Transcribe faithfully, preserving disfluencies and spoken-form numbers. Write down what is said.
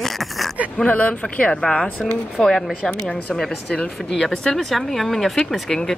Hun har lavet en forkert vare, så nu får jeg den med champignon, som jeg bestilte. Fordi jeg bestilte med champignon, men jeg fik med skinke.